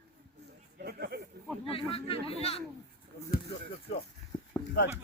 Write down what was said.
Все, все, все.